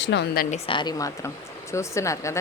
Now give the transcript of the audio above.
ఉందండి శారీ మాత్రం. చూస్తున్నారు కదా.